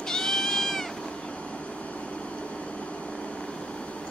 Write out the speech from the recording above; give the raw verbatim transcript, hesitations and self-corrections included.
(no speech)